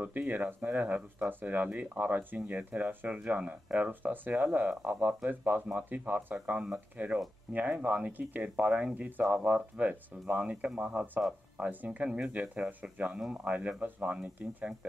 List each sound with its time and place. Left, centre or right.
0.0 s speech: right